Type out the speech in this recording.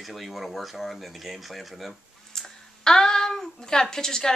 You want to work on and the game plan for them? We got pitchers got.